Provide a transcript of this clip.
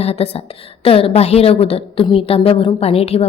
राहत असाल तर बाहेर अगोदर तुम्ही तांब्या भरून पाणी ठेवा.